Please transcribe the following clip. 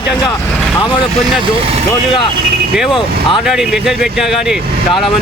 రాజ్యాంగ ఆమోదం పొందిన రోజుగా మేము ఆల్రెడీ మెసేజ్ పెట్టినా కానీ చాలామంది.